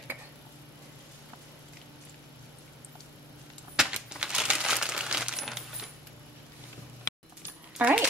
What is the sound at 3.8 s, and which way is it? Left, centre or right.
Crumpling, centre.